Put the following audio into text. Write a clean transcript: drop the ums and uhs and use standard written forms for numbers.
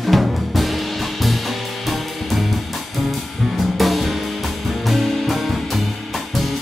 (no speech)